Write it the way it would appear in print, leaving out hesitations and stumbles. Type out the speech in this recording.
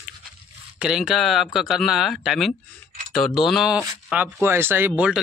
Crank का आपका करना है टाइमिंग, तो दोनों आपको ऐसा ही बोल्ट।